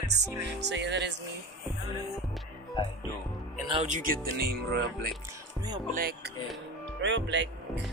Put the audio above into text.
So yeah, that is me. I do. And how'd you get the name Royal Black? Royal Black. Yeah. Royal Black.